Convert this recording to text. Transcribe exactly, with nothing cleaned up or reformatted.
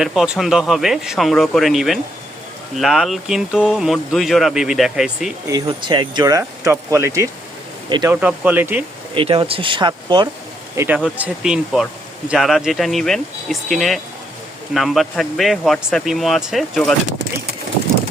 পছন্দ হবে সংগ্রহ করে নেবেন। লাল কিন্তু মোট দুই জোড়া বেবি দেখাইছি। এই হচ্ছে এক জোড়া টপ কোয়ালিটির, এটাও টপ কোয়ালিটির। এটা হচ্ছে সাত পর, এটা হচ্ছে তিন পর। যারা যেটা নেবেন স্ক্রিনে নাম্বার থাকবে, হোয়াটসঅ্যাপ ইমো আছে, যোগাযোগ।